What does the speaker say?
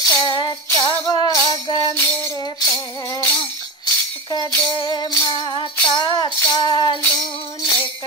कच्चा बाग मेरे पैरों कदे माता चालू।